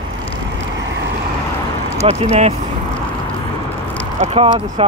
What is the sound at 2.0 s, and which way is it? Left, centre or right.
Speech, right.